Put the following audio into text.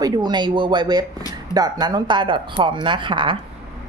ไปดูใน www.nanonta.com นะคะ